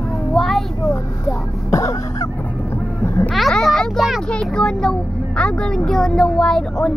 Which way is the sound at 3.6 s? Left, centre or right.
Centre.